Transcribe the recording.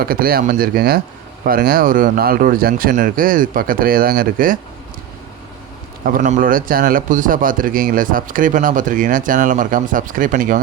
பக்கத்துலேயே அமைஞ்சிருக்குங்க. பாருங்கள், ஒரு 4 ரோடு ஜங்ஷன் இருக்குது, இதுக்கு பக்கத்துலேயே தாங்க இருக்குது. அப்புறம் நம்மளோட சேனலை புதுசாக பார்த்துருக்கீங்களா, சப்ஸ்கிரைப் பண்ணால் பார்த்துருக்கீங்கன்னா சேனலை மறக்காமல் சப்ஸ்கிரைப் பண்ணிக்கோங்க.